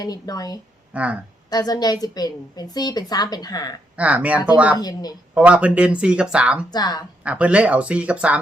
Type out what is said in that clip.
นิดหน่อย แต่ส่วนใหญ่จะเป็น4เป็น3เป็น5 แม่นเพราะว่า ที่หนูเห็นนี่ เพราะว่าเพิ่นเด่น4กับ3 จ้า เพิ่นเลยเอา4กับ3